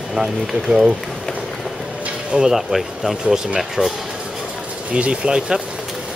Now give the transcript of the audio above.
And I need to go over that way, down towards the metro. Easy flight up.